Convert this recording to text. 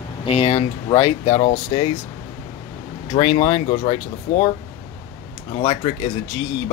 And right, that all stays. Drain line goes right to the floor. And electric is a GE.